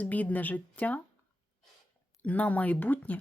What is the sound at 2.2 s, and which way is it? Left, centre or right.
Speech, left.